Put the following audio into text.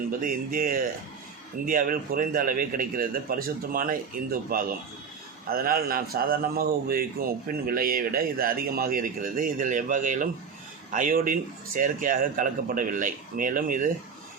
என்பது இந்தியாவில் குறைந்த அளவே கிடைக்கிறது. பரிசுத்தமான இந்து உப்பாகும். அதனால் நான் சாதாரணமாக உபயோகிக்கும் உப்பின் விலையை விட இது அதிகமாக இருக்கிறது. இதில் எவ்வகையிலும் அயோடின் செயற்கையாக கலக்கப்படவில்லை. மேலும் இது.